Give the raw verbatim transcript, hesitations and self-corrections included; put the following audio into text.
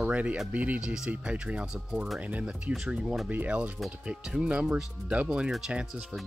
Already a B D G C Patreon supporter, and in the future you want to be eligible to pick two numbers, doubling your chances for